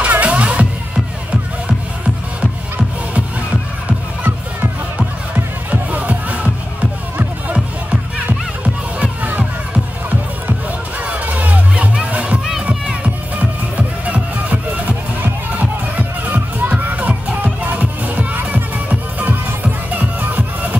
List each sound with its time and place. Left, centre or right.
0.0 s music: right
5.3 s music: right
8.6 s music: right
11.1 s music: right
16.8 s music: right